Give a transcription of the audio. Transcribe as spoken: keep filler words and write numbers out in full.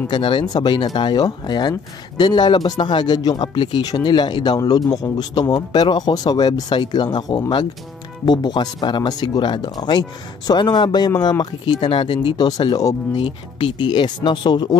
Ka na rin, sabay na tayo. Ayan. Then lalabas na kagad yung application nila, i-download mo kung gusto mo. Pero ako sa website lang ako magbubukas para mas sigurado. Okay? So ano nga ba yung mga makikita natin dito sa loob ni P T S, no? So